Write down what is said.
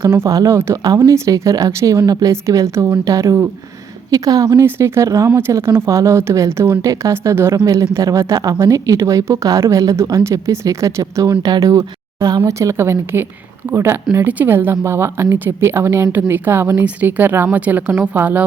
Follow అవుతూ అవని, శ్రీకర్ అక్షయ్ ఉన్న ప్లేస్కి వెళ్తూ ఉంటారు. ఇక అవని, శ్రీకర్ రామచిలకను ఫాలో అవుతూ వెళ్తూ ఉంటే కాస్త దూరం వెళ్ళిన తర్వాత అవని ఇటువైపు కారు వెళ్ళదు అని చెప్పి శ్రీకర్ చెప్తూ ఉంటాడు. రామచిలక వెనకే కూడా నడిచి వెళ్దాం బావా అని చెప్పి అవని అంటుంది. ఇక అవని, శ్రీకర్ రామచిలకను ఫాలో.